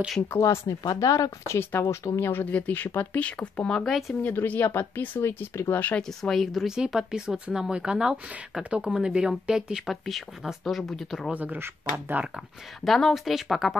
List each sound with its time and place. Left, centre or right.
0.4 s speech: left
1.6 s speech: left
2.5 s speech: left
3.3 s speech: left
4.2 s speech: left
5.2 s speech: left
5.7 s speech: left
5.9 s speech: centre
6.7 s speech: centre
9.8 s speech: centre
11.3 s speech: right
12.8 s speech: centre